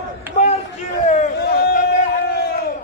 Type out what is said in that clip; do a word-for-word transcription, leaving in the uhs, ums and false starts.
ماركي.